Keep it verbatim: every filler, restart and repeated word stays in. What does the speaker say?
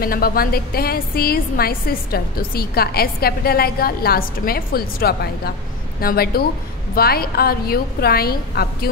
Number one देखते हैं, She is my sister, तो सी का एस कैपिटल आएगा, लास्ट में फुल स्टॉप आएगा। Number two, why are you crying, आप क्यों।